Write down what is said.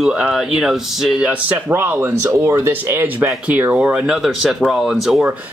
you know, Seth Rollins, or this Edge back here, or another Seth Rollins, or